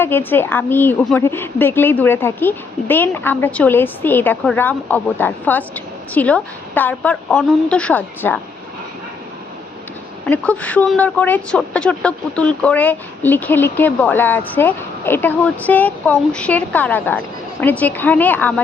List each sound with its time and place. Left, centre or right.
0.0 s a woman's voice: centre
10.2 s a woman's voice: centre